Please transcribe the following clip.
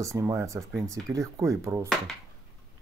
Снимается в принципе легко и просто.